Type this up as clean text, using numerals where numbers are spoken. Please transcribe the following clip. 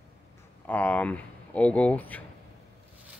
Ogles.